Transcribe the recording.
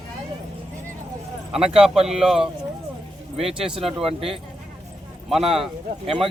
అనకాపల్లిలో వేచేసినటువంటి మన.